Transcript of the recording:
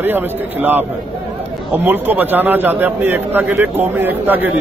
रही है, हम इसके खिलाफ हैं और मुल्क को बचाना चाहते हैं अपनी एकता के लिए, कौमी एकता के लिए।